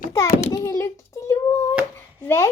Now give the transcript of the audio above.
Bir tane de Hello Kitty'li var. Ve